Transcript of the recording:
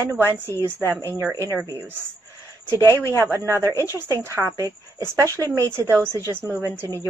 And when to use them in your interviews. Today we have another interesting topic, especially made to those who just move into New